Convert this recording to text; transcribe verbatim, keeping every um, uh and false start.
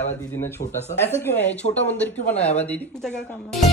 दीदी ने छोटा सा, ऐसा क्यों है, छोटा मंदिर क्यों बनाया हुआ दीदी? जगह कम है।